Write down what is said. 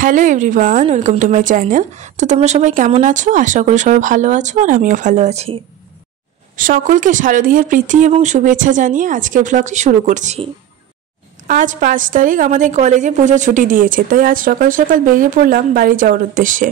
Hello everyone, welcome to my channel. তো তোমরা সবাই কেমন আছো? আশা করি সবাই ভালো আছো আর আমিও ভালো আছি। সকলকে শারদীয়ার প্রীতি এবং শুভেচ্ছা জানিয়ে আজকের ভ্লগটি শুরু করছি। আজ 5 তারিখ, আমাদের কলেজে পুজো ছুটি দিয়েছে, তাই আজ সকাল সকাল বেরিয়ে পড়লাম বাড়ি যাওয়ার উদ্দেশ্যে।